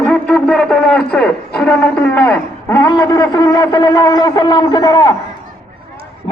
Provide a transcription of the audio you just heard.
যুগ যুগ ধরে চলে আসছে, সেটা নতুন নয়। মুহাম্মদ রাসূলুল্লাহ সাল্লাল্লাহু আলাইহি সাল্লামকে যারা।